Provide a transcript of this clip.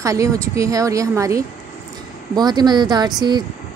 खाली हो चुकी है और ये हमारी बहुत ही मज़ेदार सी।